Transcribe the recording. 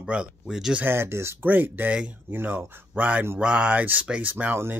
Brother. We just had this great day, you know, riding rides, Space Mountain.